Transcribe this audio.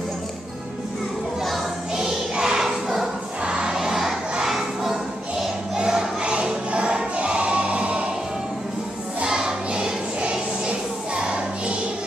Don't be bashful, try a glassful, it will make your day. So nutritious, so delicious.